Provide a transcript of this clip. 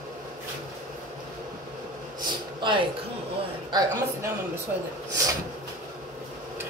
Like, come on. All right, I'm gonna sit down on the toilet.